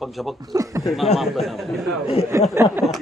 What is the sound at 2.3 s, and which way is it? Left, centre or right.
Speech, centre.